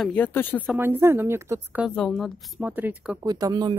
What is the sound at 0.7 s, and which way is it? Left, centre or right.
Speech, centre.